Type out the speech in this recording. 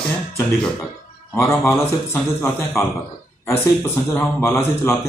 हैं चंडीगढ़ तक, हमारा अम्बाला से पैसेंजर चलाते हैं कालका तक। ऐसे ही पैसेंजर हम अम्बाला से चलाते।